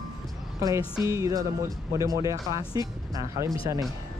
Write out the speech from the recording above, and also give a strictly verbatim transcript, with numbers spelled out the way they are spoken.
Classy gitu atau mode-mode klasik. Nah, kalian bisa nih.